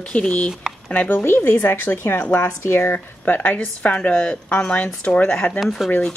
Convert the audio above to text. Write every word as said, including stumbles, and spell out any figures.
Kitty, and I believe these actually came out last year, but I just found a online store that had them for really